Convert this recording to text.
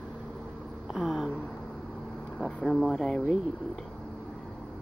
But from what I read,